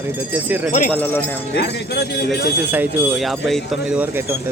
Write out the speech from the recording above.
ఇది వచ్చేసి రెండు పళ్ళలోనే ఉంది. ఇది వచ్చేసి సైజు 59 వరకు అయితే ఉంటుంది.